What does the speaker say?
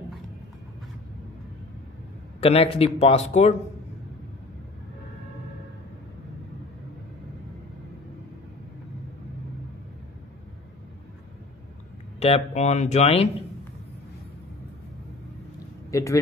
Connect the passcode. Tap on join. It will